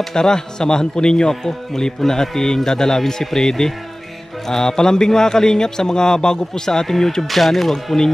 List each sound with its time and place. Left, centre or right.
0.0 s a man's voice: centre
7.2 s speech: centre
7.7 s speech: centre